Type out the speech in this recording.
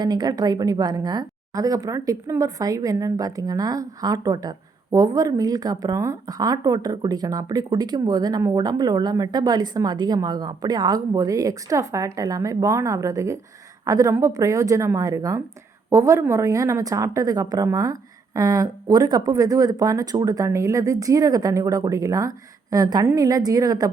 நீங்கள் ட்ரை பண்ணி பாருங்கள். அதுக்கப்புறம் டிப் நம்பர் 5 என்னென்னு பார்த்தீங்கன்னா ஹாட் வாட்டர். ஒவ்வொரு மீலுக்கு அப்புறம் ஹாட் வாட்டர் குடிக்கணும். அப்படி குடிக்கும்போது நம்ம உடம்புல உள்ள மெட்டபாலிசம் அதிகமாகும். அப்படி ஆகும்போதே எக்ஸ்ட்ரா ஃபேட் எல்லாமே பர்ன் ஆகுறதுக்கு அது ரொம்ப பிரயோஜனமாக இருக்கும். ஒவ்வொரு முறையும் நம்ம சாப்பிட்டதுக்கு அப்புறமா ஒரு கப்பு வெது வெதுப்பான சூடு தண்ணி, இல்லது ஜீரக தண்ணி கூட குடிக்கலாம். தண்ணியில் ஜீரகத்தை.